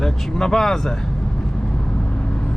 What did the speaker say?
Lecimy na bazę.